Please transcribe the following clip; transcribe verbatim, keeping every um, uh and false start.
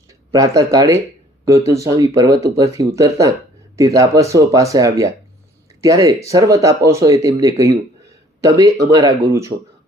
પ્રાતઃકાળે ગૌતમ સ્વામી પર્વત ઉપરથી ઉતરતા તે તાપસો પાસે આવ્યા, ત્યારે સર્વ તાપસોએ તેમને કહ્યું, તમે અમારા ગુરુ છો.